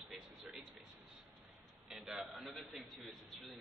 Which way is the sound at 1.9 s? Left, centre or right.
Centre.